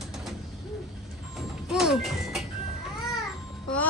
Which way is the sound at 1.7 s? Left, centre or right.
Centre.